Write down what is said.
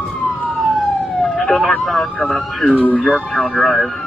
Still northbound, coming up to Yorktown Drive.